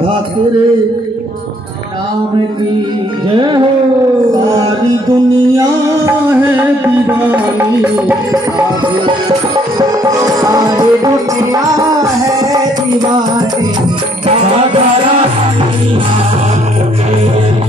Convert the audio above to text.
तेरे नाम की जय हो। सारी दुनिया है दीवानी, सारी दुनिया है दीवानी राधा रानी।